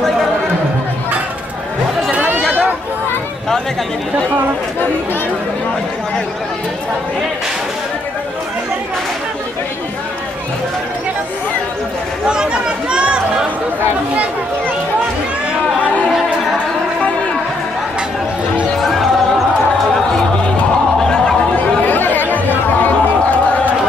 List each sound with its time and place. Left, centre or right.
12.3 s speech: right
18.8 s basketball bounce: centre
21.0 s a sound: centre
21.8 s chatter: left